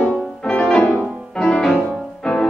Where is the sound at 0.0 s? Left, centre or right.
Centre.